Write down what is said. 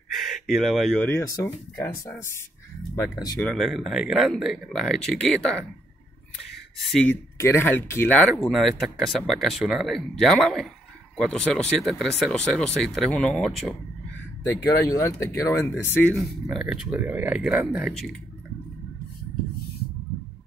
Y la mayoría son casas vacacionales. Las hay grandes, las hay chiquitas. Si quieres alquilar una de estas casas vacacionales, llámame. 407-300-6318. Te quiero ayudar, te quiero bendecir. Mira qué chulería, hay grandes, hay chiquitas.